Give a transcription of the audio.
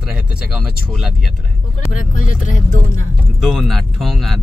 रहे तो जगह में छोला दियत रहे। ओकरा कहल जात रहे दोना। दोना, ठोंगा।